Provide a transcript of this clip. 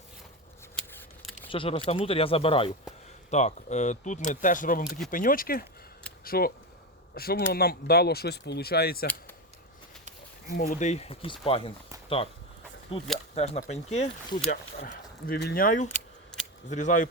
Все, що росте внутрь, я забираю. Так, тут ми теж робимо такі пеньочки, що воно нам дало щось, виходить, молодий якийсь пагін. Так, тут я теж на пеньки, тут я вивільняю, зрізаю.